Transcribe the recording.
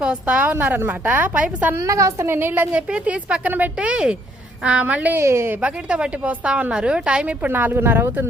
పోస్తా ఉన్నారనమాట. పైపు సన్నగా వస్తున్నాయి నీళ్ళు అని చెప్పి తీసి పక్కన పెట్టి మళ్ళీ బకెట్తో బట్టి పోస్తా ఉన్నారు. టైం ఇప్పుడు 4:30 అవుతుంది.